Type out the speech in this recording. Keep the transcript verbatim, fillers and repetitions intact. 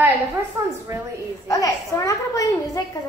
Alright, the first one's really easy. Okay, so we're not gonna play any music because